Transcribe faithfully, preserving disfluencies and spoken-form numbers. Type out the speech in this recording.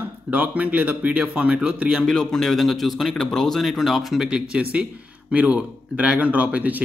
Document లేదా PDF ఫార్మేట్లో three MB లోపు ఉండే విధంగా చూసుకొని ఇక్కడ బ్రౌజ్ అనేటువంటి ఆప్షన్పై క్లిక్ చేసి మీరు drag and drop అయితే.